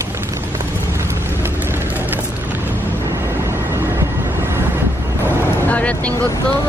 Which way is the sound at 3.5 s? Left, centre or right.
Right.